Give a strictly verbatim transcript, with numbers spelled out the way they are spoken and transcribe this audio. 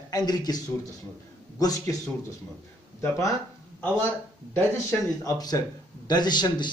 Angry किस सूरतस मज, गुस्स किस सूरतस मज। दपान our digestion is upset, digestion.